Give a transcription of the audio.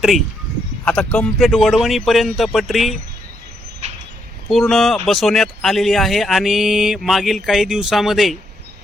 पटरी आता कंप्लीट वडवणीपर्यंत पटरी पूर्ण बसवण्यात आलेली आहे आणि मागील काही दिवसामध्ये.